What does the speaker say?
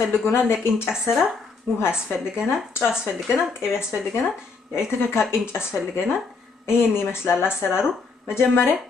ያስፈልጉናል። ለቂንጬ አሰራር ውሃ ያስፈልገናል፣ ጨው ያስፈልገናል፣ ቅቤ ያስፈልገናል፣ የተከካ ቂንጬ ያስፈልገናል። ይሄን ይመስላል አሰራሩ። መጀመሪያ